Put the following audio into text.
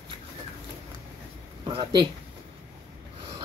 Makati.